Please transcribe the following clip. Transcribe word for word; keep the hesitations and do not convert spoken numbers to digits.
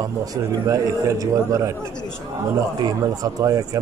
اللهم اغسله بماء الثلج والبرد ونقيه من الخطايا.